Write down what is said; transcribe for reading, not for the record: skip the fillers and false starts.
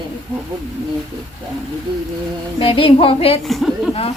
พ่อบุญมีจิตใจดีๆมี แม่บิ้งพ่อเพชรเนาะ